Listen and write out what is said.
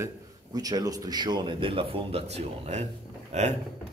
Qui c'è lo striscione della fondazione, eh?